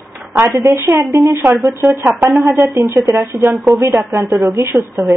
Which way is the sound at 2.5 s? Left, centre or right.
Right.